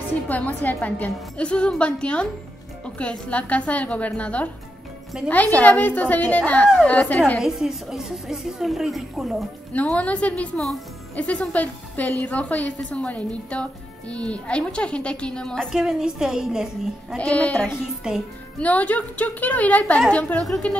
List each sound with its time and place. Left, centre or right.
0.3 s a woman's voice: left
7.3 s a woman's voice: centre
9.9 s a woman's voice: centre
15.7 s a woman's voice: centre
17.2 s a woman's voice: centre